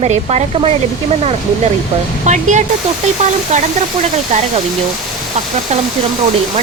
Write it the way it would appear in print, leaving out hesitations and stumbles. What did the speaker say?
വരെ പരക്കമഴ ലഭിക്കുമെന്നാണ് മുന്നറിയിപ്പ്. പട്യാട്ട് തൊട്ടിൽപ്പാലം കടന്തറപ്പുഴകൾ കരകവിഞ്ഞു. പക്രത്തളം ചുരം റോഡിൽ.